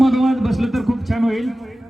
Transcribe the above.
मधोमध बसलं तर खूप छान होईल.